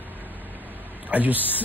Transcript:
And you